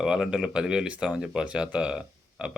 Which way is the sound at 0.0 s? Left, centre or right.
Centre.